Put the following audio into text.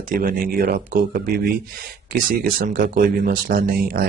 बनेगी और आपको कभी भी किसी किस्म का कोई भी मसला नहीं आएगा।